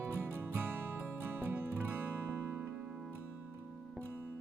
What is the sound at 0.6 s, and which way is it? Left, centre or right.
Music, right.